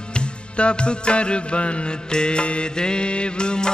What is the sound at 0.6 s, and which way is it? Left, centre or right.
Music, left.